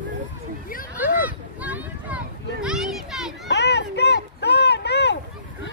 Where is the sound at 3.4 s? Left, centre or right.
Left.